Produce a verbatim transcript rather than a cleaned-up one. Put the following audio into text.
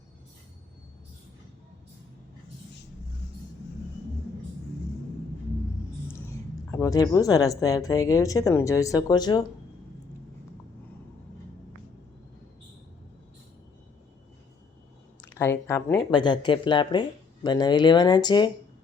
આપણું થેપલું સરસ તૈયાર થઈ ગયું છે, તમે જોઈ શકો છો. આ રીતના આપણે બધા થેપલા આપણે બનાવી લેવાના છે.